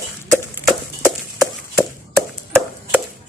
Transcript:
(no speech)